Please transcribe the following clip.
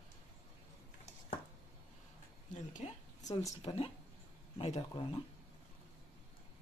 ಇದಕ್ಕೆ ಸ್ವಲ್ಪ ಸ್ವಲ್ಪನೇ ಮೈದಾ ಹಾಕೊಳ್ಳೋಣ.